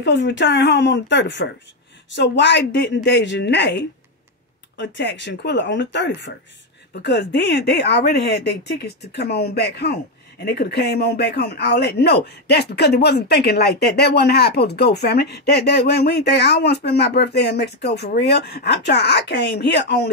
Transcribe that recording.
Supposed to return home on the 31st. So why didn't Daejhanae attack Shanquella on the 31st? Because then they already had their tickets to come on back home. And they could have came on back home and all that. No, that's because they wasn't thinking like that. That wasn't how it's supposed to go, family. That when we think I don't want to spend my birthday in Mexico for real. I came here only.